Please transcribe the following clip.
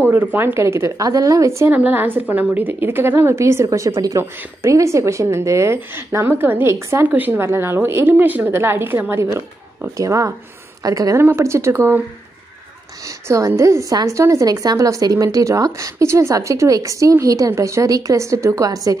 ஒரு ஒரு பாயிண்ட் கிடைக்குது. அதெல்லாம் வச்சே நம்மளால் ஆன்சர் பண்ண முடியுது. இதுக்காக தான் நம்ம previous year question படிக்கிறோம். Previous year question வந்து நமக்கு வந்து எக்ஸாக்ட் கொஷின் வரலனாலும் எலிமினேஷன் மெத்தடில் அடிக்கிற மாதிரி வரும். ஓகேவா? அதுக்காக தான் நம்ம படிச்சுட்ருக்கோம். ஸோ வந்து sandstone is an example of sedimentary rock which when subject to extreme heat and pressure recrystallised to quartzite.